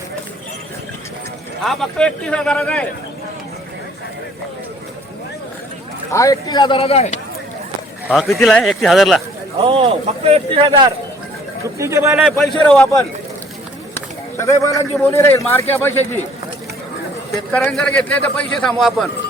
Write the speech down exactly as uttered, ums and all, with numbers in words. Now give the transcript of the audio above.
हा फक्त एकतीस हजाराचा आहे. हा एकतीस हजाराचा आहे. हा कितीला आहे? एकतीस हजारला. हो, फक्त एकतीस हजार. सुट्टीचे बैल आहे, पैसे राहू आपण. सगळे बैलांची बोली राहील मारक्या पैशाची. शेतकऱ्यांनी जर घेतले तर पैसे सांगू आपण.